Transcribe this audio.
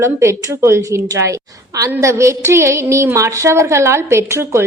பெற்றுக்கொள்கின்றாய். அந்த வெற்றியை நீ மற்றவர்களால் பெற்றுக்கொள்.